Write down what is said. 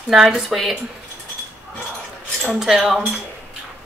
Now I just wait until